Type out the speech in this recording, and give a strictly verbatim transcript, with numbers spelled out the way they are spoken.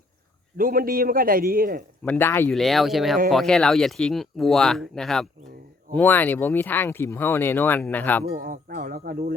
ดูมันดีมันก็ได้ดีเนี่ย มันได้อยู่แล้วใช่ไหมครับ ขอแค่เราอย่าทิ้งวัวนะครับ งัวนี่บ่มีทางถิ่มเฮาแน่นอนนะครับ ลูกออกเต้าแล้วก็ดู